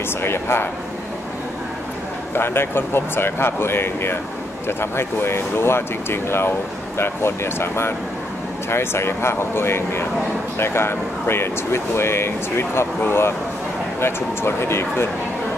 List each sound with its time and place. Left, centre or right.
0.2 s speech: left
2.3 s speech: left